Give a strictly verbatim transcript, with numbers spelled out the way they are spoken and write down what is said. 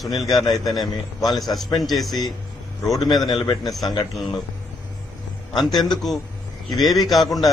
సునీల్ గారిని అయితేనేమి, వాళ్ళని సస్పెండ్ చేసి రోడ్డు మీద నిలబెట్టిన సంఘటనలు. అంతెందుకు, ఇవేవీ కాకుండా.